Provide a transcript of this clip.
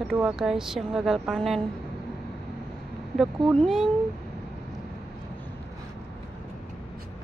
Kedua guys yang gagal panen. Udah kuning.